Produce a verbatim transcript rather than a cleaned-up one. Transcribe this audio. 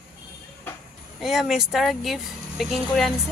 এয়া মিষ্টাৰে gift packing কৰি আনিছে।